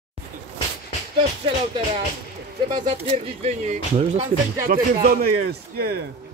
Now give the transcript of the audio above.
Kto strzelał teraz? Trzeba zatwierdzić wynik. No już zatwierdzone. Pan sędzia czeka. Zatwierdzone jest, nie.